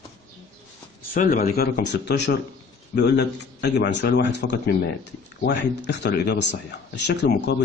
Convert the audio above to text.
السؤال اللي بعد كده رقم 16 بيقول لك أجب عن سؤال واحد فقط مما يأتي. واحد، اختر الإجابة الصحيحة. الشكل المقابل.